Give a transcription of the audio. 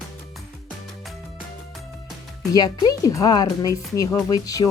Який гарний сніговичок!